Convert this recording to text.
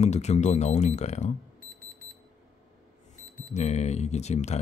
더 경도가 나오니까요. 네, 이게 지금 다.